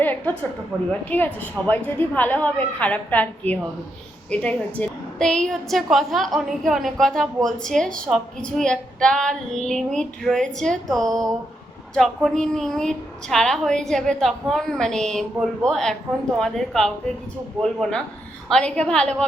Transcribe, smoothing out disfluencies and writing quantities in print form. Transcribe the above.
একটা ছোট্ট পরিবার, ঠিক আছে? সবাই যদি ভালো হবে, খারাপটা আর কে হবে? এটাই হচ্ছে। তো এই হচ্ছে কথা। অনেকে অনেক কথা বলছে, সব কিছুই একটা লিমিট রয়েছে। তো যখনই লিমিট ছাড়া হয়ে যাবে তখন মানে বলবো, এখন তোমাদের কাউকে কিছু বলবো না। অনেকে ভালো।